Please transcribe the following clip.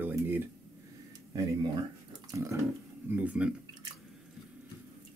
Really need any more movement.